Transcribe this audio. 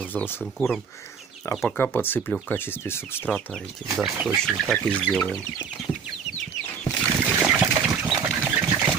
Взрослым курам. А пока подсыплю в качестве субстрата этим. Да, точно, так и сделаем.